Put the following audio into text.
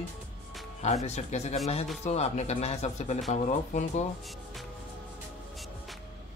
Hard reset कैसे करना है दोस्तों, आपने करना है सबसे पहले power of phone को।